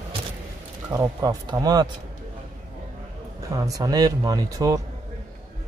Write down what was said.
Коробка автомат, кондиционер, монитор.